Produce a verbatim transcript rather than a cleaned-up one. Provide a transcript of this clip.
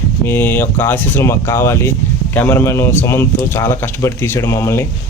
మీ యొక్క ఆశీస్సులు మాకు కావాలి. కెమెరామెన్ సుమంత్ చాలా కష్టపడి తీసాడు మమ్మల్ని.